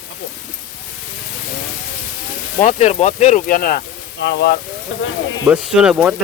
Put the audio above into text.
72 72 રૂપિયાના ત્રણ વાર. 272.